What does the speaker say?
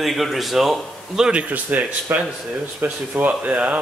Really good result. Ludicrously expensive, especially for what they are,